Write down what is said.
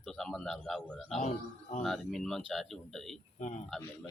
సంబంధాలు కావు కదా. నాది మినిమం ఛార్జ్ ఉంటుంది. ఆ మినిమం.